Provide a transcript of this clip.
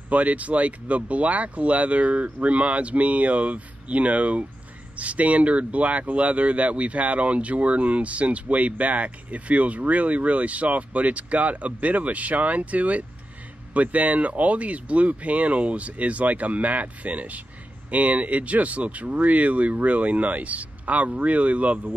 But it's like the black leather reminds me of, you know, standard black leather that we've had on Jordan since way back. It feels really, really soft, but it's got a bit of a shine to it. But then all these blue panels is like a matte finish, and it just looks really, really nice. I really love the